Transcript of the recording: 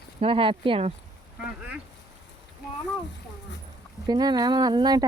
നിങ്ങൾ ഹാപ്പിയാണോ? പിന്നെ മാമ നന്നായിട്ട്.